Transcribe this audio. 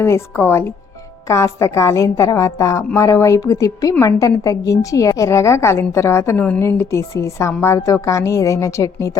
వేసుకోవాలి. కాస్త కాలిన తర్వాత మరోవైపుకు తిప్పి మంటను తగ్గించి ఎర్రగా కాలిన తర్వాత నూనె నుండి తీసి సాంబార్తో కానీ ఏదైనా చట్నీతో.